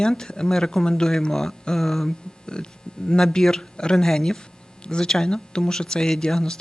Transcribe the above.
Ми рекомендуємо набір рентгенів, звичайно, тому що це є діагностичний.